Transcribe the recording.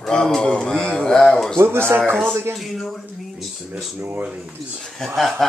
Bravo, man. That was What was that called again? Do you know what it means to miss New Orleans?